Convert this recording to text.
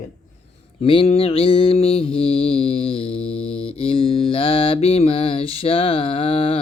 মিন ইলমিহি ইল্লা বিমা।